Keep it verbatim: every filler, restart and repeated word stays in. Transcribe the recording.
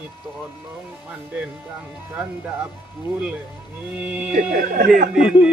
Tolong mandendangkan dak puleng.